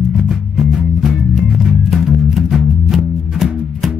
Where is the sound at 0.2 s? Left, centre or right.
Centre.